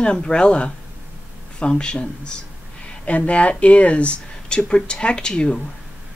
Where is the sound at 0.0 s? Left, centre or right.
Centre.